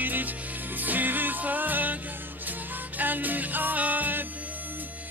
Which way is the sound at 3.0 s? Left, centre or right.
Right.